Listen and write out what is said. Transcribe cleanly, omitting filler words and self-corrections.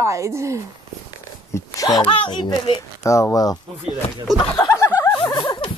You tried. Oh, you bit me. Oh, well.